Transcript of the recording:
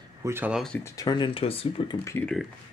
which allows you to turn into a supercomputer.